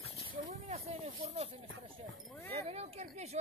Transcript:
Что вы меня своими курносами стращаете? Я говорил, кирпич.